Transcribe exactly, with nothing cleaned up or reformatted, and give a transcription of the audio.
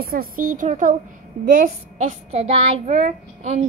Is a sea turtle. This is the diver, and